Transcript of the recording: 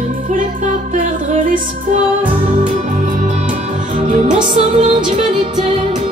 Je ne voulais pas perdre l'espoir et mon semblant d'humanité.